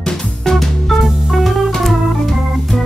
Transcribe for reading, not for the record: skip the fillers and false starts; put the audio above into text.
(no speech)